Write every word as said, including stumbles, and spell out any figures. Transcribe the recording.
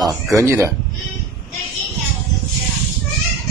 啊，隔你的。